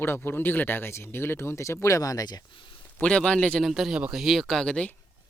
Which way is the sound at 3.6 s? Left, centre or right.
Centre.